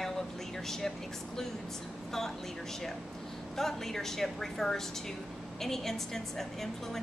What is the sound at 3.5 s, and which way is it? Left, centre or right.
A woman's voice, centre.